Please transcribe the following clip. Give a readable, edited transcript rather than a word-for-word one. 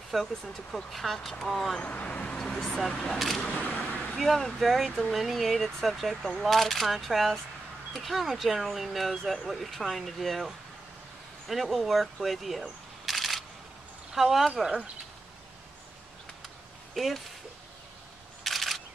Focus and to quote catch on to the subject. If you have a very delineated subject, a lot of contrast, the camera generally knows that what you're trying to do, and it will work with you. However, if